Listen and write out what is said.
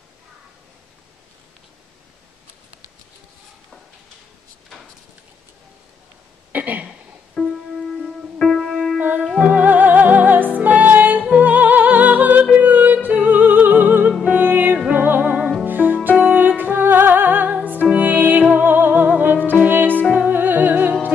Alas, my love, you do me wrong, to cast me off discourteously.